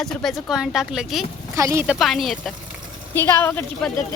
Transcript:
5 रुपयाचं कॉईन टाकलं की खाली इथं पाणी येतं. ही गावाकडची पद्धत आहे.